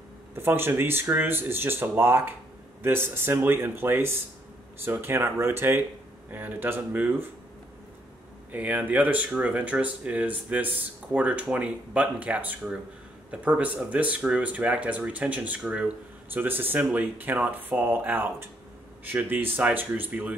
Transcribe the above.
The function of these screws is just to lock this assembly in place so it cannot rotate and it doesn't move. And the other screw of interest is this 1/4-20 button cap screw. The purpose of this screw is to act as a retention screw so this assembly cannot fall out should these side screws be loose.